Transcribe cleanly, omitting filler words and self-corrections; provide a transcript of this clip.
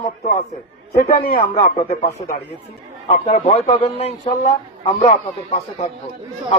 সামর্থ্য আছে সেটা নিয়ে আমরা আপনাদের পাশে দাঁড়িয়েছি। আপনারা ভয় পাবেন না, ইনশাল্লাহ আমরা আপনাদের পাশে থাকবো।